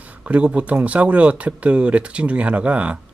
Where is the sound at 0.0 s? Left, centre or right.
Right.